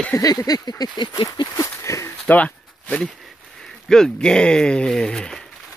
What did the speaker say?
Toma, vení. Good girl.